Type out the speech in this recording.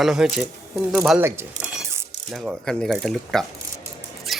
হয়েছে, কিন্তু ভাল লাগছে। দেখো এখান থেকে গাড়িটার লুকটা।